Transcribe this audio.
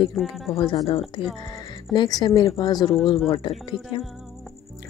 क्योंकि बहुत ज़्यादा होते हैं। नेक्स्ट है मेरे पास रोज़ वाटर, ठीक है।